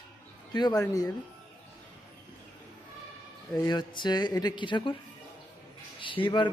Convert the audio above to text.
তুইও বাড়ি নিয়ে যাবি। এই হচ্ছে, এটা কি ঠাকুর? শিব আর।